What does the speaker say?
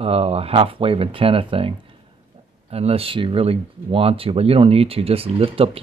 Halfwave antenna thing, unless you really want to, but you don't need to. Just lift up